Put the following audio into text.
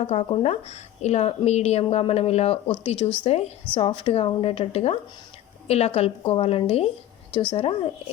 కాకుండా ఇలా మీడియంగా మనం ఇలా ఒత్తి చూస్తే సాఫ్ట్గా ఉండేటట్టుగా ఇలా కలుపుకోవాలండి. చూసారా?